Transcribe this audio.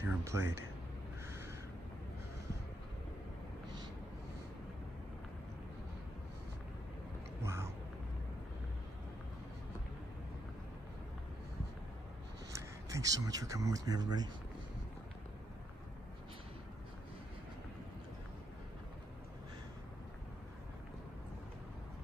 Here and played. Wow. Thanks so much for coming with me, everybody.